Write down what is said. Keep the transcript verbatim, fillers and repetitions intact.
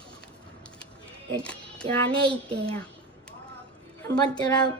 요, 요 안에 있대요. 한번 들어.